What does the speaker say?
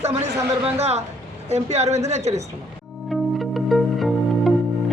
సందర్భంగా ఎంపీ అరవింద్ని హెచ్చరిస్తున్నాం.